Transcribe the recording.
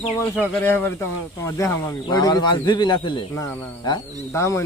প্রমাণ সহকারে এবারে তোমার দেখাম আমি। আমার মাছ দিবি না ছেলে? না না। হ্যাঁ? দাম।